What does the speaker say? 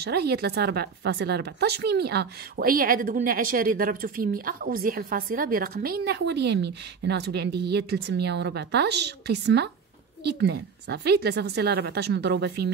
هي 3.14 في 100، وأي عدد قلنا عشري ضربته في 100 أزيح الفاصلة برقمين نحو اليمين. هنا غتولي عندي هي 314 قسمة 2، صافي. 3.14 مضروبة في.